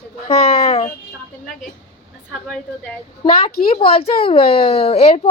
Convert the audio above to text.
হ্যাঁ। না কি বলছে, এরপর।